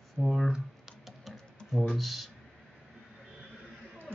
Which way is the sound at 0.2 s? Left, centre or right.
Centre.